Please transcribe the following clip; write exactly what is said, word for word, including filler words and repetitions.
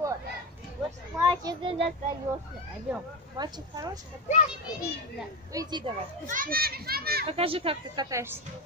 Вот мальчик за колеса. Пойдем. Мальчик хороший катается? Да. Ну иди давай. Покажи, как ты катаешься.